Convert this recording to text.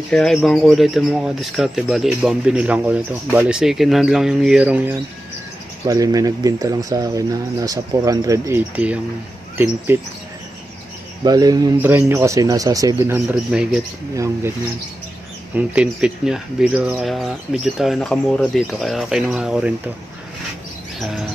Kaya ibang kulay ito mga kadiskarte, bali ibang binilang ko na to. Bali second hand lang yung yerong yan. Bali may nagbinta lang sa akin na nasa 480 yung 10 feet. Bali yung brand nyo kasi nasa 700 mahigit yung ganyan. Ang 10 feet niya. Bilo, kaya medyo tayo nakamura dito kaya kinuha ko rin to.